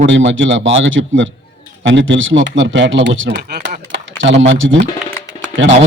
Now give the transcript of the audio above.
కూడా ఈ మధ్యలో బాగా చెప్తున్నారు, అన్నీ తెలుసుకుని వస్తున్నారు పేటలోకి వచ్చినప్పుడు. చాలా మంచిది. ఇక్కడ.